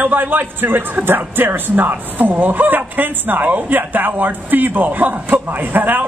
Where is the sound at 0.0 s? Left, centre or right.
Right.